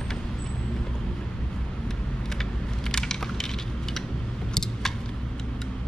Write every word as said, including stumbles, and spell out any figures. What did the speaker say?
(no speech)